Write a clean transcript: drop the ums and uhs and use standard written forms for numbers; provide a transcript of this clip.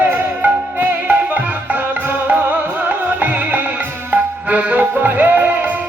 এই বাঞ্ছা করি, যত কহে।